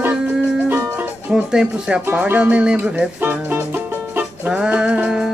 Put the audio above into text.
Com o tempo se apaga, nem lembro o refrão. Lá.